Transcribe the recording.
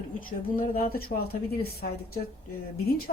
3 ve bunları daha da çoğaltabiliriz saydıkça bilinç.